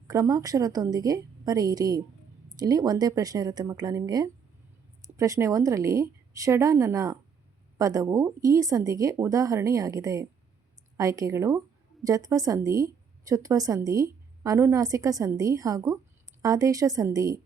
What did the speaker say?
ಕ್ರಮಾಕ್ಷರದೊಂದಿಗೆ ಬರೆಯಿರಿ. ಇಲ್ಲಿ ಒಂದೇ ಪ್ರಶ್ನೆ ಇರುತ್ತೆ ಮಕ್ಕಳ ನಿಮಗೆ. ಪ್ರಶ್ನೆ 1ರಲ್ಲಿ ಷಡಾನನ ಪದವು ಈ ಸಂಧಿಗೆ ಉದಾಹರಣೆಯಾಗಿದೆ. ಆಯ್ಕೆಗಳು ಜತ್ವ ಸಂಧಿ, ಚುತ್ವ ಸಂಧಿ, ಅನುನಾಸಿಕ ಸಂಧಿ ಹಾಗೂ ಆದೇಶ ಸಂಧಿ.